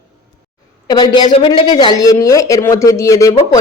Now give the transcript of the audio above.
এবার গ্যাস ওভেনটাকে জ্বালিয়ে নিয়ে এর মধ্যে দিয়ে দেব।